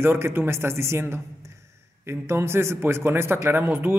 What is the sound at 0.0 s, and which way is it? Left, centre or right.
Speech, right.